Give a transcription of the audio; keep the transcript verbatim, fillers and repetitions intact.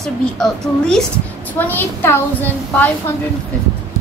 To be at least twenty-eight thousand five hundred fifty.